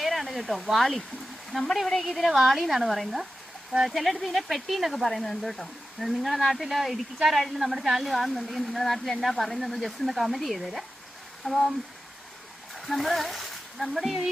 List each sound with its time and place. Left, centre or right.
0.0 s speech: centre
2.0 s speech: centre
11.4 s speech: left
12.7 s speech: centre